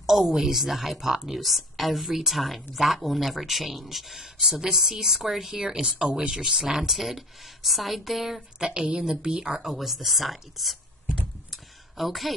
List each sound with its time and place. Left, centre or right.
0.0 s a woman's voice: centre; by 6.3 s right
6.3 s speech: centre
8.5 s a woman's voice: right; by 10.8 s centre
11.5 s a sound: centre